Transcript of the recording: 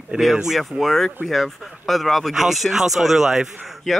It is. We have work, we have other obligations. Householder life.